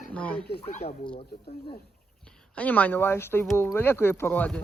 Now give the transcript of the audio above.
Ну. Якесь таке було. То йде. А не маю на увазі, що той був великої породи.